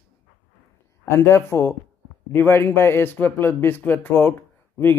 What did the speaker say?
And therefore, dividing by a square plus b square throughout, we